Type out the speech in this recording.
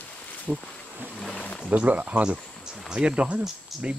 Tu. Berblok tak? Ha tu. Ha, ya doh tu.